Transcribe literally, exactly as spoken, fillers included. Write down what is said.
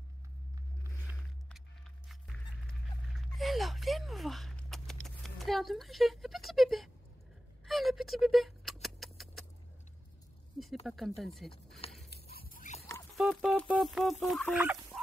Alors, viens me voir. C'est l'heure de manger, le petit bébé. Ah, le petit bébé. Il sait pas qu'en penser. Pop, pop, pop, pop, pop, pop.